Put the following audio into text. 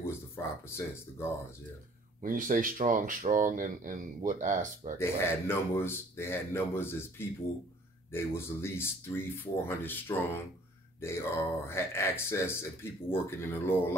Was the 5%, the guards, yeah. When you say strong, strong in what aspect? They had numbers. They had numbers as people. They was at least 300-400 strong. They had access and people working in the law.